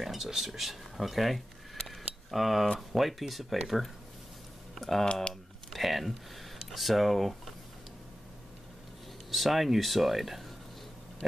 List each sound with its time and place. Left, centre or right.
0.0 s speech: centre
5.0 s speech: left
5.3 s speech: centre
9.3 s speech: centre